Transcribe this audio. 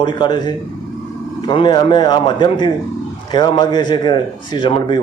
કાઢે છે. અને અમે આ માધ્યમથી કહેવા માગીએ છીએ કે શ્રી રમણભાઈ.